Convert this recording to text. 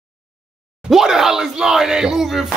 What the hell is line ain't moving?